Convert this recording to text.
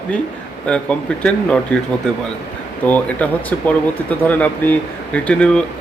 আপনি competent not yet হতে পারেন। তো এটা হচ্ছে পরবর্তীতে ধরেন আপনি রিটেনের।